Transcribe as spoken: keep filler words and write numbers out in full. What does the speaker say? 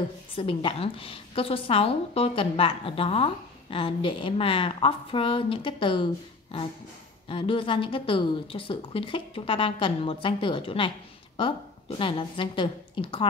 Sự bình đẳng. Câu số sáu, tôi cần bạn ở đó à, để mà offer những cái từ, à, à, đưa ra những cái từ cho sự khuyến khích. Chúng ta đang cần một danh từ ở chỗ này. Ớp, chỗ này là danh từ. Encourage.